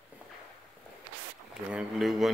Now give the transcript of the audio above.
Again, new one.